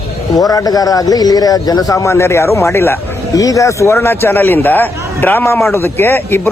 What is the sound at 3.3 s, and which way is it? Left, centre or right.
Speech, left.